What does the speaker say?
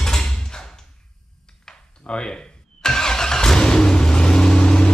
Oh yeah.